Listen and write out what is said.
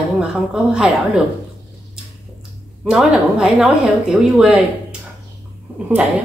Nhưng mà không có thay đổi được. Nói là cũng phải nói theo kiểu dưới quê vậy.